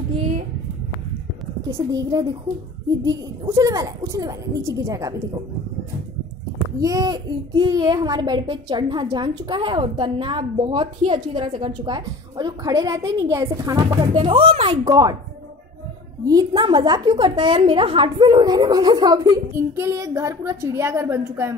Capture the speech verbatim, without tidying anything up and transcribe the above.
ये कैसे देख रहा है देखो, ये देख उछलने वाला है, उछलने वाला है, नीचे गिर जाएगा अभी। देखो ये कि ये हमारे बेड पे चढ़ना जान चुका है और उतरना बहुत ही अच्छी तरह से कर चुका है। और जो खड़े रहते हैं नहीं क्या, ऐसे खाना पकड़ते हैं, ओ my God, ये इतना मजाक क्यों करता है यार, मेरा हार्ट फेल हो जाने वाला था अभी। इनके लिए घर पूरा चिड़ियाघर बन चुका है।